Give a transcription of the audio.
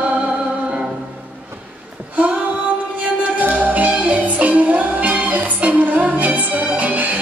А он мне нравится, нравится, нравится.